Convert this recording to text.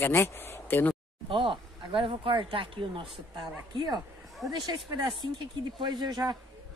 Né? Então eu não... Ó, agora eu vou cortar aqui o nosso talo aqui, ó. Vou deixar esse pedacinho que aqui depois eu já...